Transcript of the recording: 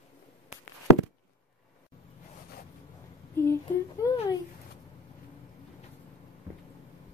You're a good boy.